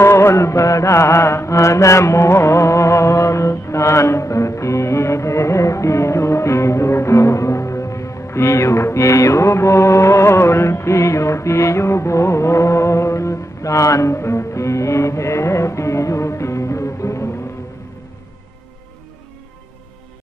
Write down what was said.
बड़ा अनमोल, प्राण पखी है पियू पियू बोल, पियू पियू बोल, पियू पियू बोल, प्राण पखी है पियू पियू बोल।